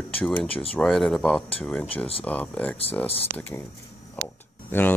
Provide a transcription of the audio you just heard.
2 inches, right at about 2 inches of excess sticking out. Then on